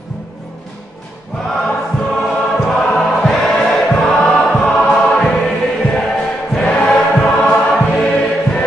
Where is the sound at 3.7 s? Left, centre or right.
Left.